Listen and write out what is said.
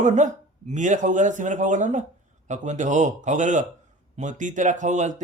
बरोबर ना? मीरा खाऊ घाला, सीमेला खाऊ घाला ना? काकू म्हणते हो खाऊ घाल ग. मग ती त्याला खाऊ घालते.